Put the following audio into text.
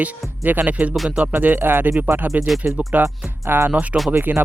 যেখানে ফেসবুক কিন্তু আপনাদের রিভিউ পাঠাবে যে ফেসবুকটা নষ্ট হবে কিনা।